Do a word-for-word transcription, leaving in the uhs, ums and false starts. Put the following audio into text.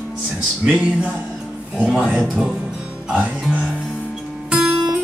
Since みなお前と会えば。